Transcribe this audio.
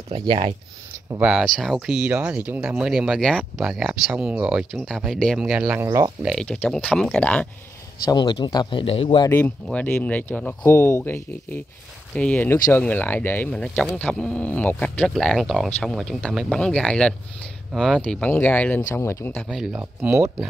Là dài. Và sau khi đó thì chúng ta mới đem ra gáp, và gáp xong rồi chúng ta phải đem ra lăn lót để cho chống thấm cái đã. Xong rồi chúng ta phải để qua đêm để cho nó khô cái nước sơn rồi lại, để mà nó chống thấm một cách rất là an toàn. Xong rồi chúng ta mới bắn gai lên. Đó, thì bắn gai lên xong rồi chúng ta phải lợp mốt nè.